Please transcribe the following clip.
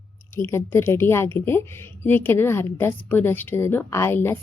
ಈಗಂತೂ ರೆಡಿ ಆಗಿದೆ. ಇದಕ್ಕೆ ನಾನು ಅರ್ಧ ಸ್ಪೂನಷ್ಟು ನಾನು ಆಯಿಲ್ನ.